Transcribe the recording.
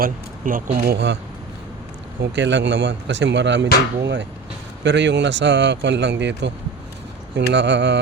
Na kumuha. Okay lang naman kasi marami din bunga eh. Pero yung nasa kwan lang dito, yung na.